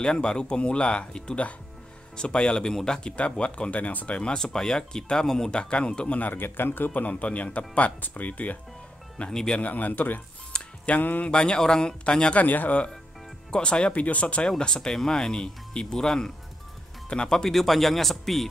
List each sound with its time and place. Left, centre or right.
0.0 s speech: centre
4.2 s speech: centre
6.1 s a man's voice: left
6.9 s speech: left
9.3 s speech: centre
9.6 s speech: left
10.5 s music: centre
11.0 s speech: left
11.2 s speech: centre
12.4 s speech: left
13.5 s speech: centre